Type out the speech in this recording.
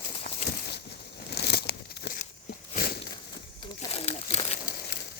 Kinsa pa na siya?